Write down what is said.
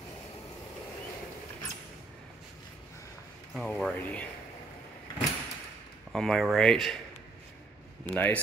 Alrighty. On my right, nice.